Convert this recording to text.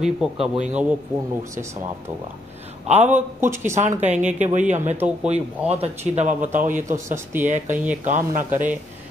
पोका बोएंगे वो पूर्ण रूप से समाप्त होगा। अब कुछ किसान कहेंगे कि भाई हमें तो कोई बहुत अच्छी दवा बताओ, ये तो सस्ती है, कहीं ये काम ना करे।